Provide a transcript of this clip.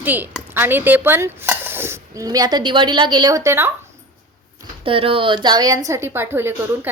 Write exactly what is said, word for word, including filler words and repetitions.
ती आणि ते पण मी आता दिवाळीला गेले होते ना, तर अ, जावयांसाठी पाठवले करून.